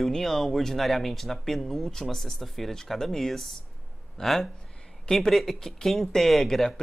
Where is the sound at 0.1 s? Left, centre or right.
Centre.